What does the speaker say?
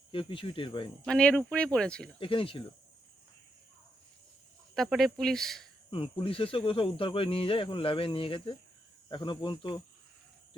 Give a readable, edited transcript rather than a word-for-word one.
কেউ কিছুই টের পায়নি। মানে এর উপরেই পড়েছিল? এখানেই ছিল। তারপরে পুলিশ? পুলিশ এসে ওগুলো সব উদ্ধার করে নিয়ে যায়, এখন ল্যাবে নিয়ে গেছে। এখনও পর্যন্ত।